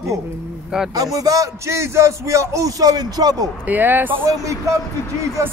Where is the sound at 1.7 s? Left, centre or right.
Right.